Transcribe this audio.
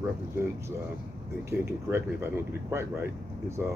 Represents, and Ken can correct me if I don't get it quite right, it's a